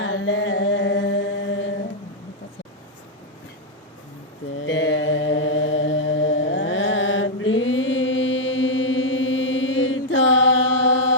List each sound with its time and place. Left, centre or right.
0.0 s chant: left
4.6 s mantra: left